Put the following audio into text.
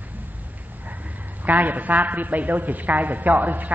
កាយប្រសាទប្រៀបបីដូចជាឆ្កែចចកឬឆ្កែ។